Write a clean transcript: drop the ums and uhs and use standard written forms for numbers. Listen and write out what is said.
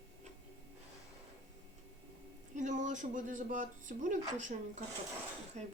Я думала, що буде забагато цибулі в тушеній картоплі. Хай.